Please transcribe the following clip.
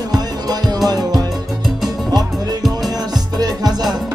Вай, вай, вай, вай. Прыгунья стрекоза.